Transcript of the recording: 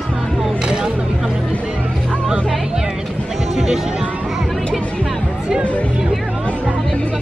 Home, you know, so we come to visit every year, and it's like a tradition now. How many kids do you have? Two. Two here?